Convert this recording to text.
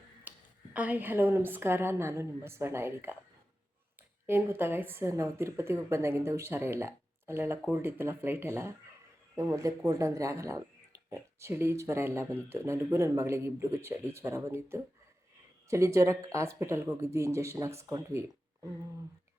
Hi, hello, ನಮಸ್ಕಾರ. ನಾನು ನಿಮ್ಮ ಸ್ವರ್ಣ ಎಡಿಗ. ಏನು ಗೊತ್ತಾ ಗೈಸ್, ನಾವು ತಿರುಪತಿಗೆ ಹೋಗಿ ಬಂದಾಗಿಂದ ಹುಷಾರೇ ಇಲ್ಲ. ಅಲ್ಲೆಲ್ಲ ಕೋಲ್ಡ್ ಇತ್ತಲ್ಲ ಫ್ಲೈಟೆಲ್ಲ. ಮೊದಲೇ ಕೋಲ್ಡ್ ಅಂದರೆ ಆಗಲ್ಲ, ಚಳಿ ಜ್ವರ ಎಲ್ಲ ಬಂದಿತ್ತು. ನನಗೂ ನನ್ನ ಮಗಳಿಗೆ ಇಬ್ರಿಗೂ ಚಳಿ ಜ್ವರ ಬಂದಿತ್ತು. ಚಳಿ ಜ್ವರಕ್ಕೆ ಹಾಸ್ಪಿಟಲ್ಗೆ ಹೋಗಿದ್ವಿ, ಇಂಜೆಕ್ಷನ್ ಹಾಕ್ಸ್ಕೊಂಡ್ವಿ.